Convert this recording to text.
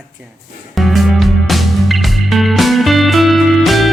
अच्छा।